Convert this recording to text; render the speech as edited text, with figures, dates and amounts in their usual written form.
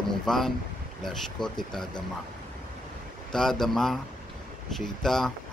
כמובן להשקות את האדמה. אותה אדמה שאיתה.